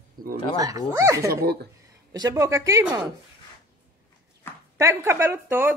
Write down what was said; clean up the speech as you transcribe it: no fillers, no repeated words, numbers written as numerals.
Cala a boca. Fecha a boca. Fecha a boca aqui, irmão. Pega o cabelo todo.